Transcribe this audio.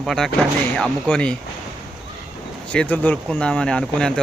పటాకులన్నీ అమ్ముకొని చేతులు దులుపుకుందామని అనుకునేంత.